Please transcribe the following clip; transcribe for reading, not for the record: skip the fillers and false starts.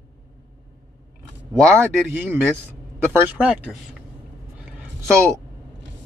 Why did he miss the first practice? So